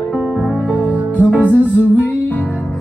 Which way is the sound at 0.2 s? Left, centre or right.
Centre.